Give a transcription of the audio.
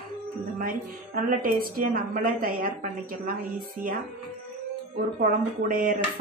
இந்த மாதிரி நல்ல டேஸ்டியாக நம்மளே தயார் பண்ணிக்கலாம் ஈஸியாக. ஒரு குழம்பு கூட ரசம்.